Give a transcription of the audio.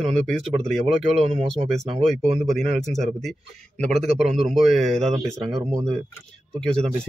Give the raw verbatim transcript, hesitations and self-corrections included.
வந்து பீஸ்ட் படத்தில் எவ்வளோக்கு எவ்வளோ வந்து மோசமாக பேசினாங்களோ, இப்போ வந்து பார்த்தீங்கன்னா நெல்சன் சாரை பற்றி இந்த படத்துக்கு அப்புறம் வந்து ரொம்பவே இதாக தான் பேசுகிறாங்க. ரொம்ப வந்து தூக்கி வச்சு தான் பேசி.